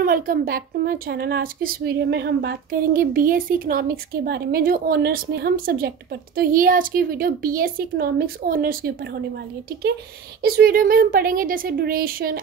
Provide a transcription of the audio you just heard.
Welcome back to my channel. आज की इस वीडियो में हम बात करेंगे बीएससी इकोनॉमिक्स के बारे में, जो ऑनर्स में हम सब्जेक्ट पढ़ते हैं। तो ये आज की video BSc economics honours के ऊपर होने वाली है, ठीक है। इस वीडियो में हम पढ़ेंगे जैसे ड्यूरेशन,